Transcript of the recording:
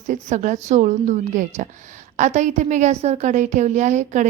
सगळ्या चोळून धुवून घ्यायच्या. आता इथे मी गॅसवर कढई ठेवली आहे. कढई.